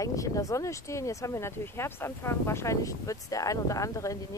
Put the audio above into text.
Eigentlich in der Sonne stehen. Jetzt haben wir natürlich Herbstanfang. Wahrscheinlich wird es der ein oder andere in den